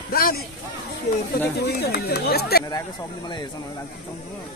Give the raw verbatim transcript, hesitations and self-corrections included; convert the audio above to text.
दामी। यस्तै आएको सबले मलाई हेर्छन् भनेर।